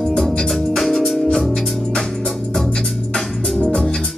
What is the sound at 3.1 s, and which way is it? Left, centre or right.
Music, centre.